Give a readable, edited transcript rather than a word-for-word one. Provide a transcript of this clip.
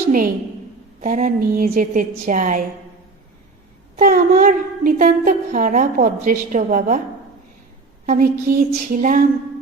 নেই, তারা নিয়ে যেতে চায়। তা আমার নিতান্ত খারাপ অদৃষ্ট বাবা। আমি কি ছিলাম।